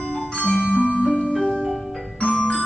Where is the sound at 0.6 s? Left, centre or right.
Centre.